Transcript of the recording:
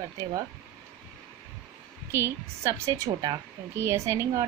करते वक्त कि सबसे छोटा, क्योंकि ये असेंडिंग।